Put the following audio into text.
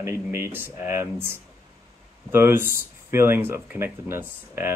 I need meat, and those feelings of connectedness.